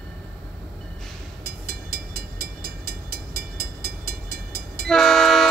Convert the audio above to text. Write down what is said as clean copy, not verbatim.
(no speech)